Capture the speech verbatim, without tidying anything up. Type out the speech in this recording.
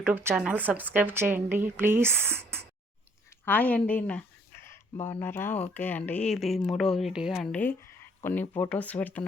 YouTube channel subscribe చేయండి please. Hi అండి, నా బాగున్నారా? ఓకే అండి, ఇది మూడో వీడియో అండి. కొన్ని ఫొటోస్ పెడుతున్నా.